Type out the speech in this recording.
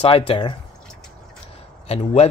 Side there. And